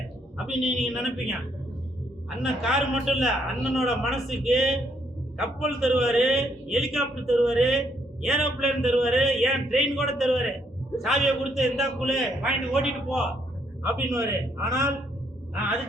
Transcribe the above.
அப்படின்னு நீங்கள் நினைப்பீங்க. அண்ணன் கார் மட்டும் இல்லை, அண்ணனோட மனசுக்கு கப்பல் தருவார், ஹெலிகாப்டர் தருவார், ஏரோப்ளேன் தருவார், ஏன் ட்ரெயின் கூட தருவார். சாவியை கொடுத்து எந்த குழு வாங்கிட்டு ஓட்டிட்டு போ அப்படின்னுவாரு. ஆனால் நான் அதுக்கு.